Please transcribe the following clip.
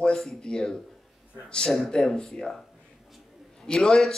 Juez Itiel, sentencia. Y lo he hecho.